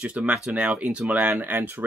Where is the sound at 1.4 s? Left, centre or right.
Right.